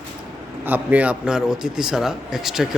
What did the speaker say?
আপনি আপনার অতিথি ছাড়া এক্সট্রা।